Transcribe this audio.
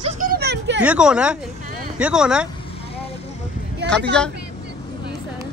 ये कौन है? ये कौन है? खातीजा।